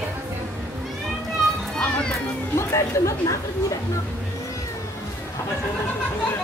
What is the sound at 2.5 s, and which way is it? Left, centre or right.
Speech, left.